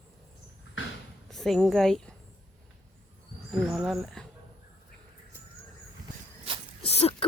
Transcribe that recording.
செங்காய் நல்லா இல்லை. சுக்கு.